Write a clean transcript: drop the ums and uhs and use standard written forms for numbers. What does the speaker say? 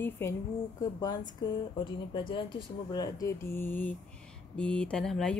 Fenwu ke, Barnes ke, Ordinan Pelajaran tu semua berada di Tanah Melayu.